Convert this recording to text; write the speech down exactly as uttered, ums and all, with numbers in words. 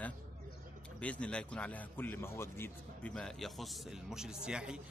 بإذن الله يكون عليها كل ما هو جديد بما يخص المرشد السياحي.